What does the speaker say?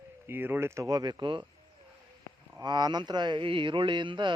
ಈ ಈರುಳ್ಳಿ ತಗೋಬೇಕು. ಆನಂತರ ಈ ಈರುಳ್ಳಿಯಿಂದ.